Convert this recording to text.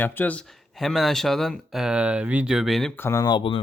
Yapacağız. Hemen aşağıdan video beğenip kanala abone.